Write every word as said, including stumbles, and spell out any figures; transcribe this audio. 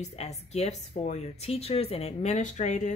As gifts for your teachers and administrators.